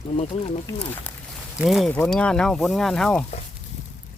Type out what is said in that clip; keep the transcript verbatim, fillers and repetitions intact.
มึงมึงผลงานมึงผลงาน นี่ผลงานเฮาผลงานเฮา